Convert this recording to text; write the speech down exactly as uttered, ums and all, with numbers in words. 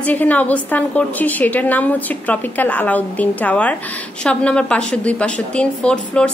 যেখানে অবস্থান করছি সেটার নাম হচ্ছে tropical Alauddin tower, shop number পাঁচশো দুই, পাঁচশো তিন, ফোর্থ ফ্লোর।